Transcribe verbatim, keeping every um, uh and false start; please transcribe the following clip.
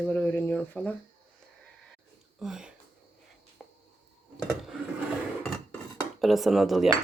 Öğreniyorum falan. Ay. Arasına noodle.